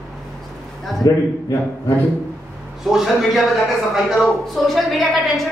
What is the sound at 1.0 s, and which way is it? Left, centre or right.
Speech, left.